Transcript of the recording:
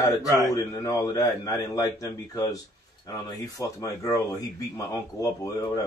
Attitude and all of that, and I didn't like them because, I don't know, he fucked my girl or he beat my uncle up or whatever.